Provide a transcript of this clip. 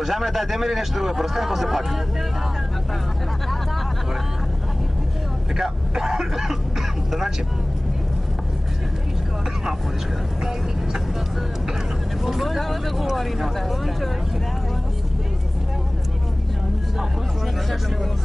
Продължаваме на тази тема или нещо друго? Разкажем после пак. Добре. Така. Да, значи. Малко водичка. Да говорим.